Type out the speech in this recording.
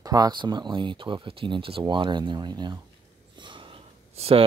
Approximately 12-15 inches of water in there right now. So.